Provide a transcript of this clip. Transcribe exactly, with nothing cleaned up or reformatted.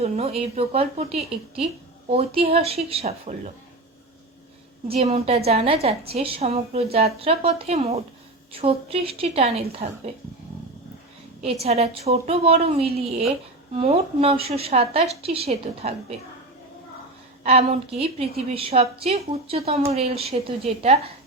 জন্য এই প্রকল্পটি একটি ঐতিহাসিক সাফল্য। যেমনটা জানা যাচ্ছে, সমগ্র যাত্রাপথে মোট ছত্রিশটি টানেল থাকবে। এছাড়া ছোট বড় মিলিয়ে মোট নশো সাতাশটি সেতু থাকবে। এমনকি পৃথিবীর সবচেয়ে উচ্চতম রেল সেতু যেটা।